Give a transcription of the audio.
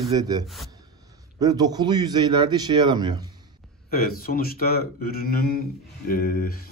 De böyle dokulu yüzeylerde işe yaramıyor. Evet, sonuçta ürünün